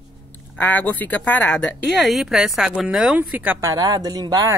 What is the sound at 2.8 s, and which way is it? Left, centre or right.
Speech, centre.